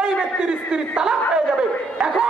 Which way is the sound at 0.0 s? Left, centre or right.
Centre.